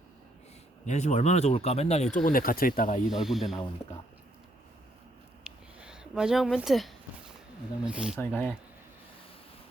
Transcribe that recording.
얘는 지금 얼마나 좋을까? 맨날 이 좁은 데 갇혀있다가 이 넓은 데 나오니까. 마지막 멘트. 마지막 멘트 민성이가 해.